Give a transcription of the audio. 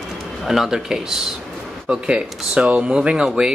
Another case. Okay, so moving away